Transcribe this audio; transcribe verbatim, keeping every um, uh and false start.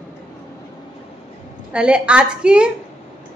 তাহলে আজকে।